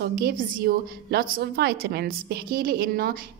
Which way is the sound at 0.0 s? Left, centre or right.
Right.